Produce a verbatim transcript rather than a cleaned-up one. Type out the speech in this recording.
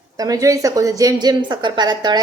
તમે જોઈ શકો છો, જેમ જેમ શક્કરપારા તળાય.